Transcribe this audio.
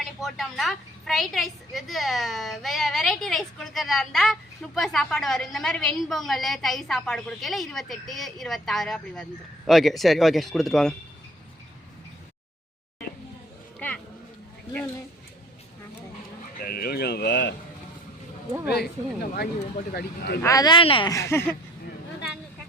பண்ணி போட்டோம்னா fried rice இது வெரைட்டி ரைஸ் கொடுக்கறதா இருந்தால் 30 சாப்பாடு வரும். இந்த மாதிரி வெண்பொங்கல், தயிர் சாப்பாடு கொடுக்கையில 28, 26 அப்படி வந்துடும். ஓகே, சரி, ஓகே, கொடுத்துட்டு வாங்க. அதானே.